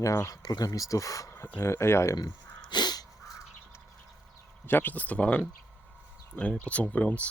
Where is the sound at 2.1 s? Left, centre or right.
Left.